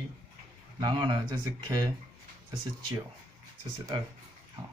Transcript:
然后呢，这是 k，这是9，这是2，好。